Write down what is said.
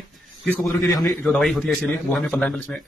इस कबूतरों के लिए हमने जो दवाई होती है इसके लिए वो हमने 15 ml इसमें।